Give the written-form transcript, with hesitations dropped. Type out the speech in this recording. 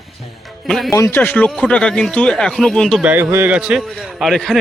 মানে 50 লক্ষ টাকা কিন্তু এখনও পর্যন্ত ব্যয় হয়ে গেছে। আর এখানে।